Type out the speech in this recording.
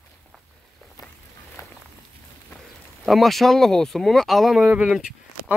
Da maşallah olsun. Bunu alan öyle bilim ki.